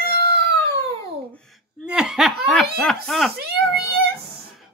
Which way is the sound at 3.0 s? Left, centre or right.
Centre.